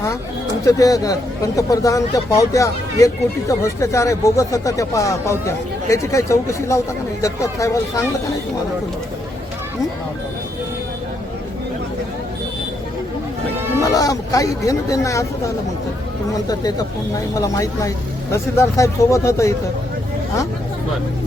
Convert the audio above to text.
हा, तुमचं ते पंतप्रधानच्या पावत्या 1 कोटीचा भ्रष्टाचार आहे, बोगस होता त्या पावत्या, त्याची काही चौकशी लावता का नाही? जगताप साहेबाला सांगलं का नाही तुम्हाला कोणी? हं? तुम्हाला काही घेणं देणं नाही असं झालं. मग तर तुम्ही म्हणता त्याचा फोन नाही, मला माहीत नाही. तहसीलदार साहेब सोबत होतं इथं. हां.